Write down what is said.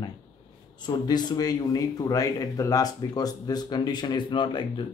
So this way you need to write at the last, because this condition is not like the,